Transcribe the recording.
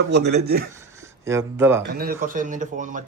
പോന്നില്ലേ? എന്താ? കുറച്ച് നിന്റെ ഫോൺ.